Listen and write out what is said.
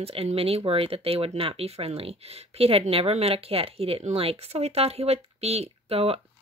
And many worried that they would not be friendly. Pete had never met a cat he didn't like, so he thought he would go.